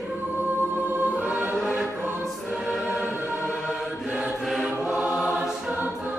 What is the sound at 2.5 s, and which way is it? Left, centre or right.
Music, centre.